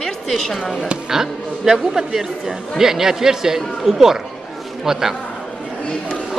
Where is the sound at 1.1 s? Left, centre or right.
Centre.